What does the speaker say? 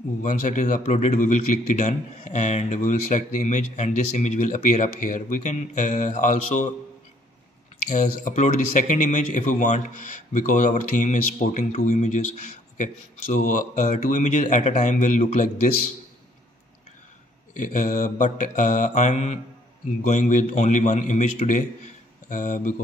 Once it is uploaded, we will click the done and we will select the image, and this image will appear up here. We can also as upload the second image if we want, because our theme is supporting two images. Okay, so two images at a time will look like this, but I'm going with only one image today because